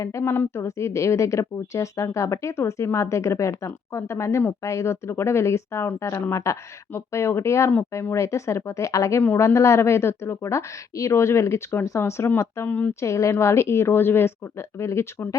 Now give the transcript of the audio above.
అంటే మనం తులసి దేవి దగ్గర పూజ చేస్తాం కాబట్టి తులసి మాత దగ్గర పెడతాం. కొంతమంది 35 ఒత్తులు కూడా వెలిగిస్తూ ఉంటారనమాట. 31 ఆర్ 33 అయితే సరిపోతాయి. అలాగే 365 ఒత్తులు కూడా ఈ రోజు వెలిగించుకోండి. సంవత్సరం మొత్తం చేయలేని వాళ్ళు ఈ రోజు వెలిగించుకుంటే.